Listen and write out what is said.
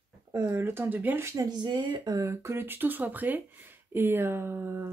Le temps de bien le finaliser, que le tuto soit prêt. Et